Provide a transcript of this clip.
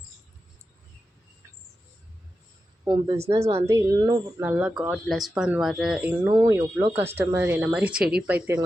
உன் பிஸ்னஸ் வந்து இன்னும் நல்லா காட் ப்ளஸ் பண்ணுவார். இன்னும் எவ்வளோ கஸ்டமர் என்ன மாதிரி செடி பைத்தியங்க.